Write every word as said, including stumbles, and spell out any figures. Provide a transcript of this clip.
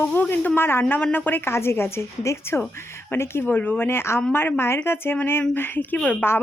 তবুও কিন্তু মা রান্না বান্না করে কাজে গেছে, দেখছো? মানে কি বলবো, মানে আমার মায়ের কাছে মানে কি বলবো, বাবা।